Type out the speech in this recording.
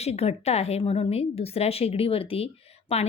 घट्ट आहे म्हणून मी दुसऱ्या शेगडीवरती पाणी.